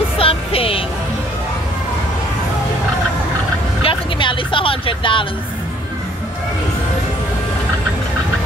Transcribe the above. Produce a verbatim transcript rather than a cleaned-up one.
Something. You have to give me at least a hundred dollars.